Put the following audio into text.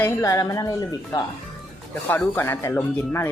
เรียบร้อยแล้วมานั่งเล่นรูบิกต่อ เดี๋ยวขอดูก่อนนะ แต่ลมเย็นมากเลย